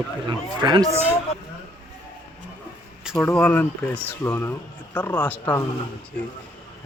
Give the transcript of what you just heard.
Friends, Chodavaram ప్లేస్లోను ఇతర రాష్ట్రాల నుంచి.